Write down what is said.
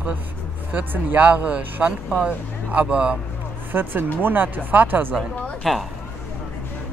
14 Jahre Schandmaul, aber 14 Monate Vater sein. Ja.